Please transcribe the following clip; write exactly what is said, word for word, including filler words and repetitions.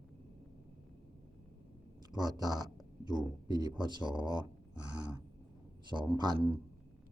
ก็จะอยู่ปีพศ สองพัน